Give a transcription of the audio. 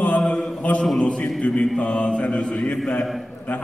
Hasonló szintű, mint az előző évben, de